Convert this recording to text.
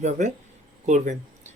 কীভাবে করবেন।